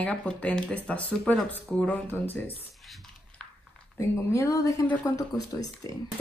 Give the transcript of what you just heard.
Mega potente, está súper oscuro, entonces tengo miedo. Dejen ver cuánto costó este.